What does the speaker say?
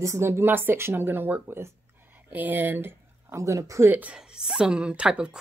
This is going to be my section I'm going to work with. And I'm going to put some type of